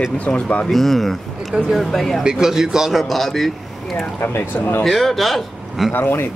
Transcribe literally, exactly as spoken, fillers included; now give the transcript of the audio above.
Hate me so much, Bhabhi. Mm. Because you're Bhaiya. Because you call her Bhabhi. Yeah. That makes no Here it does. I don't want to eat.